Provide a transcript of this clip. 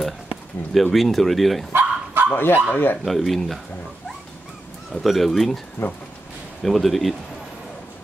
They're weaned already, right? Not yet, not yet. Not weaned. I thought they're weaned. No. Then what do they eat?